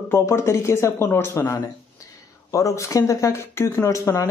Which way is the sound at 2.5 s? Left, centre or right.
Left.